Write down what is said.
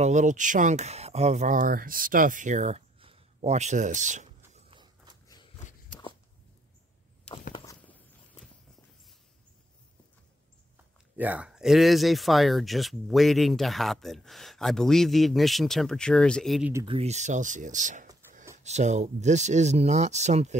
A little chunk of our stuff here. Watch this. Yeah, it is a fire just waiting to happen. I believe the ignition temperature is 80 degrees Celsius. So this is not something.